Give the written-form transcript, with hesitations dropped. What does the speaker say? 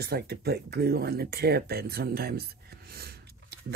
Just like to put glue on the tip, and sometimes.